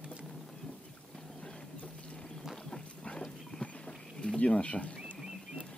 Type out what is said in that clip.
Где наша?